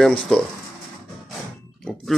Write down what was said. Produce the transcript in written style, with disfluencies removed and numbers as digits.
М100.